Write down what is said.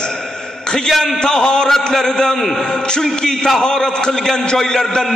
Qilgan tahoratlaridan, chunki tahorat qilgan joylardan.